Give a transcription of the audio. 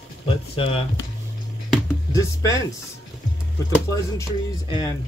Let's dispense with the pleasantries and